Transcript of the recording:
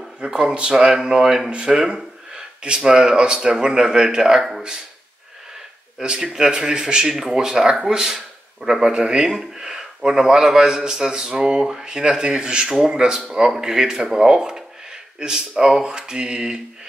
Willkommen zu einem neuen Film, diesmal aus der Wunderwelt der Akkus. Es gibt natürlich verschiedene große Akkus oder Batterien und normalerweise ist das so, je nachdem wie viel Strom das Gerät verbraucht, ist auch die